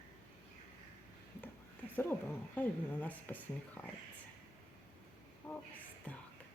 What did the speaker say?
Давайте зробимо, хай він у нас посміхається. Ось так.